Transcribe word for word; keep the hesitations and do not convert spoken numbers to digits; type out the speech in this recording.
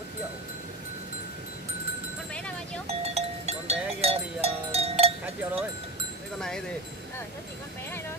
Triệu. Con bé là bao nhiêu? Con bé kia thì uh, hai triệu thôi. Thế con này gì? Ờ, thế thì con bé này thôi.